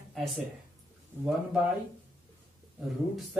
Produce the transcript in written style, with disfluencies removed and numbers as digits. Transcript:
ऐसे है 1 by root.